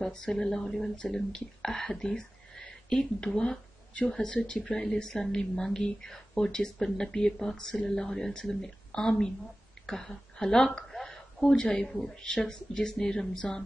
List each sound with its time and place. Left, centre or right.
0.1 s speech: centre
11.0 s a sound: centre
11.4 s speech: centre